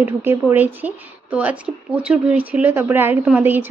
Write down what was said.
ঢুকে পড়েছি। তো আজকে প্রচুর ভিড় ছিল। তারপরে আর তোমাদের কিছু।